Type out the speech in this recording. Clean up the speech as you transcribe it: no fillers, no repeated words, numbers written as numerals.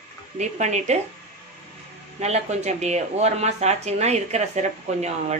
Tip பண்ணிவிட்டு நல்லா கொஞ்சம் அப்படியே ஓரமாக சாய்ச்சிங்கன்னா இருக்கிற சிரப்பு கொஞ்சம்.